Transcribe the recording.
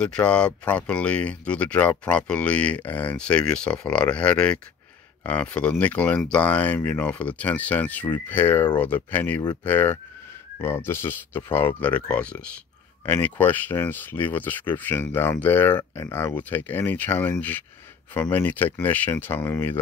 The job properly, do the job properly, and save yourself a lot of headache. For the nickel and dime, you know, for the 10 cents repair or the penny repair, well, this is the problem that it causes. Any questions, leave a description down there, and I will take any challenge from any technician telling me